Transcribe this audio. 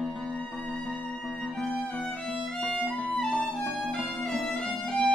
(no speech)